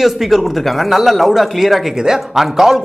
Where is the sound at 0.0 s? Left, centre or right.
Centre.